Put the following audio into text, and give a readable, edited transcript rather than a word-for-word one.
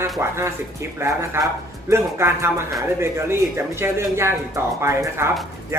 ากกว่า 50 คลิปแล้วนะครับ เรื่องของการทำอาหารและเบเกอรี่จะไม่ใช่เรื่องยากอีกต่อไปนะครับ